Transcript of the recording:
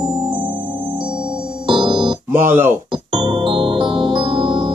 Marlo.